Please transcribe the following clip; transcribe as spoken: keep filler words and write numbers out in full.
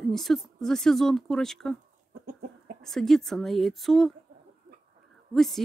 Несет за сезон курочка. Садится на яйцо, высиживает.